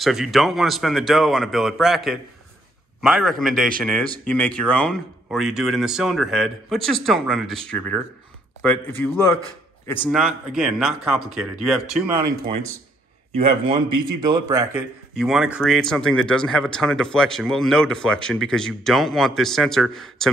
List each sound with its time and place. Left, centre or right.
0.0 s a man's voice: centre
13.3 s a man's voice: centre